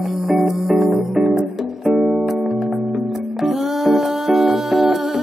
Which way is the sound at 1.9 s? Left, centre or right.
Centre.